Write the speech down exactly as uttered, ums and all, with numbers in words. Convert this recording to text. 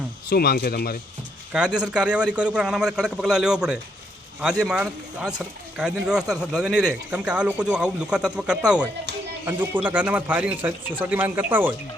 શું માંગ છે તમારી? કાયદેસર કાર્યવાહી કરવી પડે, આના માટે કડક પગલાં લેવા પડે. આજે માણ આ સર- કાયદાની વ્યવસ્થા જળવાઈ નહીં રહે, કેમ કે આ લોકો જો આવું લુખા તત્વ કરતા હોય અને જો કોઈના ઘરના ફાયરિંગ સોસાયટીમાં કરતા હોય.